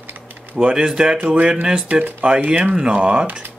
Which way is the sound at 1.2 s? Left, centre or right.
Right.